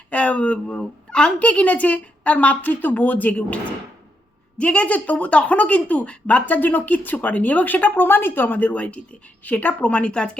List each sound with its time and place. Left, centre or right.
0.1 s a woman's voice: left